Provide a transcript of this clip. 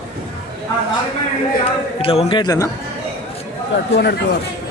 ఇట్లా వంకాయ ఎట్లన్నా? 200.